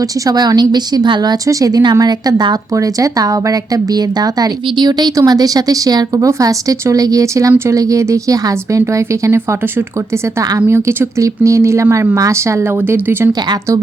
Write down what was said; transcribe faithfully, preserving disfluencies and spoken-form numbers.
করছি সবাই অনেক বেশি ভালো আছো। সেদিন আমার একটা দাওয়াত পড়ে যায়, তাও আবার একটা বিয়ের দাওয়াত। আর ভিডিওটাই তোমাদের সাথে শেয়ার করবো। ফার্স্টে চলে গিয়েছিলাম, চলে গিয়ে দেখি হাজব্যান্ড ওয়াইফ এখানে ফটোশ্যুট করতেছে, তো আমিও কিছু ক্লিপ নিয়ে নিলাম। আর মাশাআল্লাহ ওদের দুইজনকে এত।